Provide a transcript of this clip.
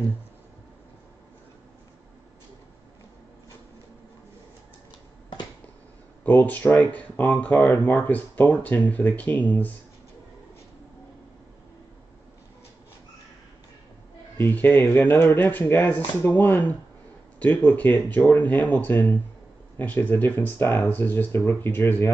Gold Strike on card, Marcus Thornton for the Kings. BK, we got another redemption, guys. This is the one. Duplicate, Jordan Hamilton. Actually, it's a different style. This is just the rookie jersey.